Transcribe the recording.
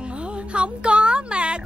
Không có mà.